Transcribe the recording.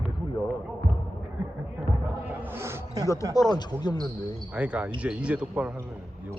개소리야. 네가 똑바로 한 적이 없는데. 아니 그러니까 이제 똑바로 하면.